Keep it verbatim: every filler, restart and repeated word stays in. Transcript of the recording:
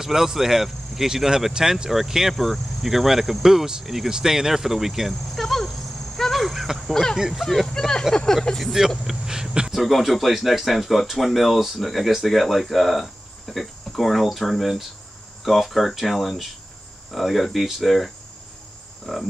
What else do they have? In case you don't have a tent or a camper, you can rent a caboose and you can stay in there for the weekend. Caboose! Caboose! What are you doing? What are you doing? So we're going to a place next time. It's called Twin Mills. And I guess they got like, uh, like a cornhole tournament, golf cart challenge. Uh, they got a beach there. Uh,